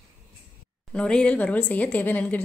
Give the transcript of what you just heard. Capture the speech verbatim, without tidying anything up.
நுரையீரல் வறுவல் செய்ய தேவையான.